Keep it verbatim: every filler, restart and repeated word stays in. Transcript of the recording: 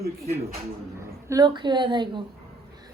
লক্ষ্মী হয়ে যাই গো।